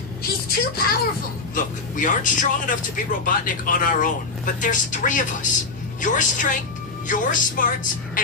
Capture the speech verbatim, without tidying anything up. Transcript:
He's too powerful. Look, we aren't strong enough to beat Robotnik on our own, but there's three of us. Your strength, your smarts, and